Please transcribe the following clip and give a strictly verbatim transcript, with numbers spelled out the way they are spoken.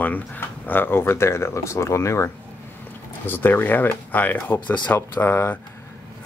One uh, over there that looks a little newer. So there we have it. I hope this helped uh,